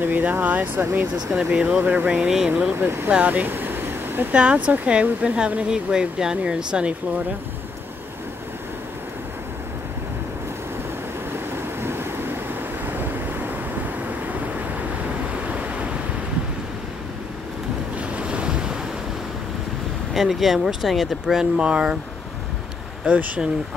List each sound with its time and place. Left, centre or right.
0.0 s speech: right
1.3 s speech: centre
3.1 s a sound: right
4.3 s speech: right
11.5 s vehicle: right
15.4 s waves: right
18.1 s waves: centre
20.2 s speech: centre
23.0 s speech: right